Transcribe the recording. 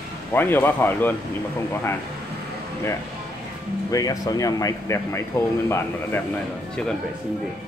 Quá nhiều bác hỏi luôn nhưng mà không có hàng. Đây ạ. VS65 máy đẹp, máy thô nguyên bản mà đã đẹp này rồi, chưa cần vệ sinh gì.